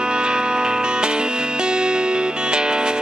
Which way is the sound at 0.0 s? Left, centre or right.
Right.